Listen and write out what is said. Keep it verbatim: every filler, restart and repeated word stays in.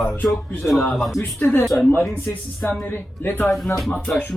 Çok güzel abi. Çok kullanışlı. Üstte de marin ses sistemleri, led aydınlatma, hatta şunu